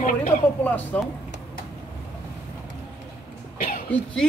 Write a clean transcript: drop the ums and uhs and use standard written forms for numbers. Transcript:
Maioria da população e que